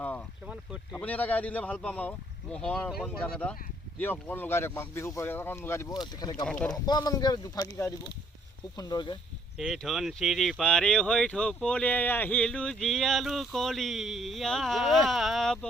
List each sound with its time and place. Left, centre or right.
0.4 s speech: centre
0.9 s speech: left
3.9 s speech: left
5.2 s speech: left
5.9 s speech: left
6.7 s speech: left
7.6 s speech: left
8.7 s speech: left
9.7 s speech: centre; by 12.4 s left
12.4 s speech: centre